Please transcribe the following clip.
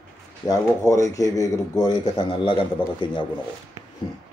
Yago xore kebe gadu gore katanga Allah ganta baka ke ɲago noxo.